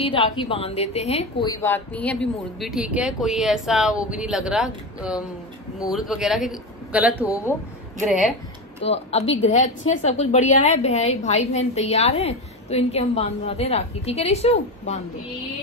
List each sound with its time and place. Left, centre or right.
0.0 s a woman's voice: centre
7.2 s a woman's voice: centre
8.8 s a woman's voice: centre